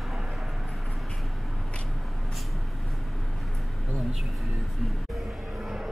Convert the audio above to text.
如果你选择。